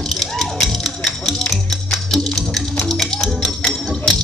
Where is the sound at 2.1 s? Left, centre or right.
Centre.